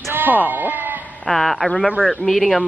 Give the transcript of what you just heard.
Tall. I remember meeting him.